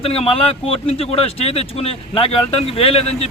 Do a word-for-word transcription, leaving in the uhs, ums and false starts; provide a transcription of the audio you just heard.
మళ్ళా కోర్టు నుంచి కూడా స్టే తెచ్చుకుని నాకు వెళ్ళటానికి వేలేదని చెప్పి.